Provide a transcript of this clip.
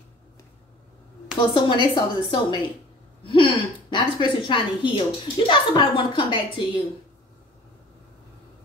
For someone they saw as a soulmate. Now this person trying to heal. You got somebody want to come back to you.